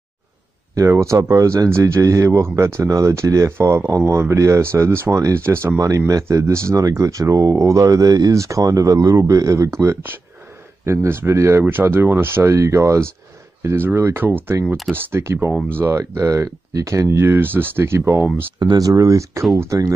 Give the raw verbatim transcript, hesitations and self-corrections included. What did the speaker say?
Yeah, what's up bros, N Z G here, welcome back to another G T A five online video. So this one is just a money method. This is not a glitch at all, although there is kind of a little bit of a glitch in this video, which I do want to show you guys. It is a really cool thing with the sticky bombs, like uh, you can use the sticky bombs, and there's a really cool thing